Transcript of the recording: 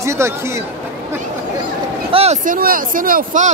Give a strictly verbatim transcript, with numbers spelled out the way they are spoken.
Aqui. Ah, você não é, você não é o Fábio?